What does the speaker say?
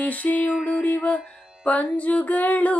ನಿಶೆಯುಳುರಿವ ಪಂಜುಗಳು.